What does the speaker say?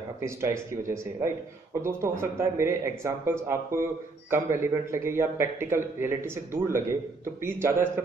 अपनी स्ट्राइक्स की वजह से, राइट। और दोस्तों हो सकता है मेरे एग्जाम्पल्स आपको कम रेलिवेंट लगे या प्रैक्टिकल रियलिटी से दूर लगे, तो प्लीज़ ज़्यादा इस पर।